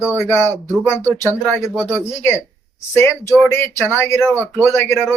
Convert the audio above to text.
ಈಗ ಧ್ರುವಂತು ಚಂದ್ರ ಆಗಿರ್ಬೋದು, ಹೀಗೆ ಸೇಮ್ ಜೋಡಿ ಚೆನ್ನಾಗಿರೋ ಕ್ಲೋಸ್ ಆಗಿರೋರು.